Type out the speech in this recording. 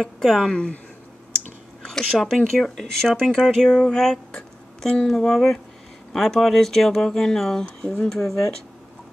Shopping cart hero hack thing, whatever. My iPod is jailbroken. I'll even prove it.